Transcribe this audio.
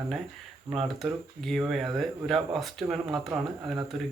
തന്നെ നമ്മൾ അടുത്തൊരു ഗീവ് അവേ, അത് ഒരു ഫസ്റ്റ് മാത്രമാണ് അതിനകത്തൊരു.